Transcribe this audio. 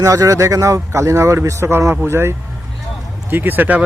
নজরে দেখে নাও কালীনগর বিশ্বকর্মা পূজায় কি কি সেট।